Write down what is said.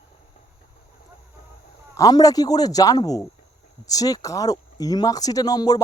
আমরা কি করে জানবো যে কার ই মার্কশিটে নম্বর?